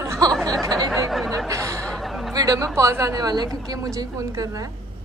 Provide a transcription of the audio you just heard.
Video में pause आने वाला है क्योंकि ये मुझे ही फ़ोन कर रहा है।